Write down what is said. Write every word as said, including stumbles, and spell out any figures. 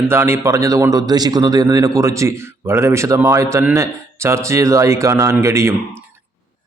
എന്താണ് ഈ പറഞ്ഞതുകൊണ്ട് ഉദ്ദേശിക്കുന്നത് എന്നതിനെക്കുറിച്ച് വളരെ വിശദമായി തന്നെ ചർച്ച ചെയ്തതായി കാണാൻ കഴിയും.